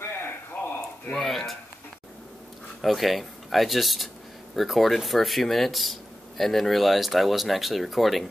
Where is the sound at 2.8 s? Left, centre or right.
Centre.